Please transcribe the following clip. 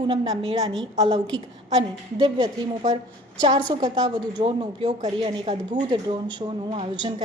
પૂનમના મેળાની અલૌકિક અને દિવ્ય થીમ ઉપર 400 કરતાં વધુ ડ્રોનનો ઉપયોગ કરી અને એક અદ્ભુત ડ્રોન શોનું આયોજન.